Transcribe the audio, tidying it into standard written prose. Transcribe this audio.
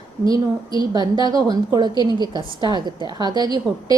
ನೀನು ಇಲ್ಲಿ ಬಂದಾಗ ಹೊಂದ್ಕೊಳ್ಳೋಕ್ಕೆ ನಿನಗೆ ಕಷ್ಟ ಆಗುತ್ತೆ. ಹಾಗಾಗಿ ಹೊಟ್ಟೆ.